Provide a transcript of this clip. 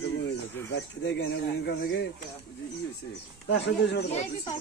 বাচ্চা দেখে না কাছে 500 200।